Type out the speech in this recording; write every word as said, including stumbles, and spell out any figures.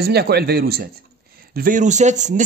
لازم نحكوا على الفيروسات. الفيروسات.